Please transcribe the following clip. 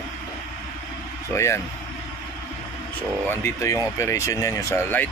So ayan. So andito yung operation niya, yung sa light.